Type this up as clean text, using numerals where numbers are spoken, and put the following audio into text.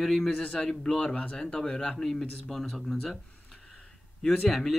मेरो इमेजेस चाहिँ अलिक ब्लर भएको छ होइन, तपाईँहरू आफ्नो इमेजेस बनाउन सक्नुहुन्छ। यो चाहिँ हामीले।